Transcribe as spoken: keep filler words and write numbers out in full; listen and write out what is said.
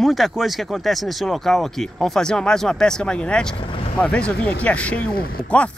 Muita coisa que acontece nesse local aqui. Vamos fazer uma, mais uma pesca magnética. Uma vez eu vim aqui, achei um cofre.